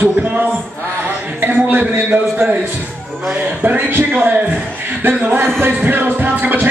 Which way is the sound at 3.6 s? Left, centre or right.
Right.